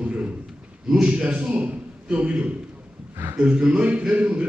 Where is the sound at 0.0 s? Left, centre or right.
Right.